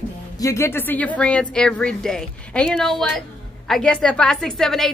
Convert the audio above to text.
You get to see your friends every day. And you know what? I guess that 5, 6, 7, 8,